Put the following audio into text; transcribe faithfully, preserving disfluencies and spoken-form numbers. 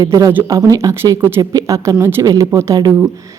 పెద్దిరాజు అవని అక్షయ్కు చెప్పి అక్కడి నుంచి వెళ్ళిపోతాడు.